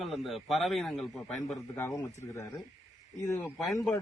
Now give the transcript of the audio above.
அந்த பறவை இனங்கள் பயன்படுறதுக்காகவும் வச்சிருக்கிறாரு. இது பயன்பாடு.